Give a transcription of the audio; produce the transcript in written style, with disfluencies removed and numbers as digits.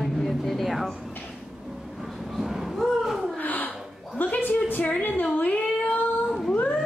Do a video. Look at you turning the wheel. Woo!